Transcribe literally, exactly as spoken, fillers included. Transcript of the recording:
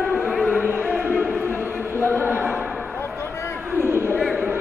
Категории.